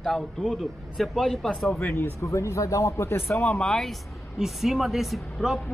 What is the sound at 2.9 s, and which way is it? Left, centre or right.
Speech, left.